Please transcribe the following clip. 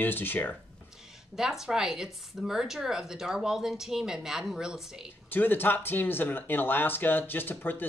News to share. That's right. It's the merger of the Darr Walden team and Madden Real Estate. Two of the top teams in Alaska. Just to put